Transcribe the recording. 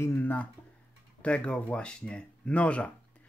Tego właśnie noża.